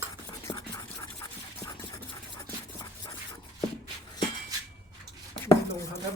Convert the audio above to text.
ไม่ลงครับ